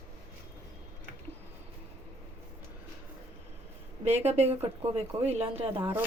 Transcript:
ಬೇಗ ಬೇಗ ಕಟ್ಕೋಬೇಕು, ಇಲ್ಲಾಂದರೆ ಅದು.